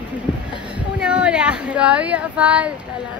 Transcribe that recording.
Una hora. Todavía falta la